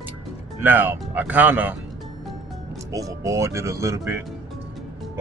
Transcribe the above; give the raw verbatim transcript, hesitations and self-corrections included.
Now, I kinda overboiled it a little bit.